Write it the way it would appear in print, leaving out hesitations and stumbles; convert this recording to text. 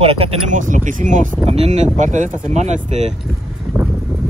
Por acá tenemos lo que hicimos también en parte de esta semana.